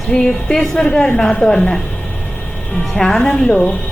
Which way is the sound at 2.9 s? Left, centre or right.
Centre.